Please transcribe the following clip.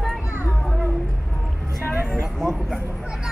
ماكو.